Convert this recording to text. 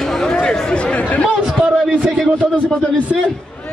Mãos para o LC, quem gostou das rimas do LC?